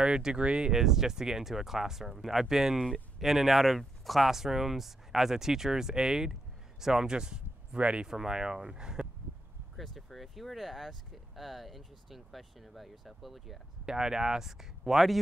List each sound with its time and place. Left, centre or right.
0.0 s speech: right
0.7 s speech: centre; by 8.1 s right
8.1 s speech: centre
9.8 s speech: centre
13.8 s speech: centre